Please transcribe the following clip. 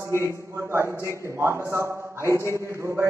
CA is equal to IJK modulus of IJK dou by.